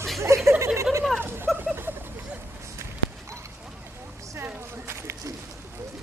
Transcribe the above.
Ще.